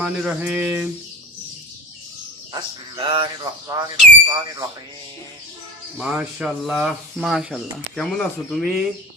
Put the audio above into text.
রহিম। মাশাআল্লাহ। মাশাআল্লাহ। কেমন আছো তুমি?